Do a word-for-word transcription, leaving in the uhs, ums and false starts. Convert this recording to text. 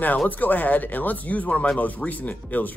Now let's go ahead and let's use one of my most recent illustrations.